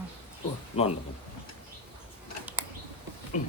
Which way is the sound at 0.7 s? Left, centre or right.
Centre.